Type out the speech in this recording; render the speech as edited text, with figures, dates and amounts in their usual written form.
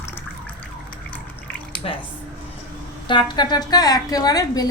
ব্যাস, টাটকা টাটকা একেবারে বেলে।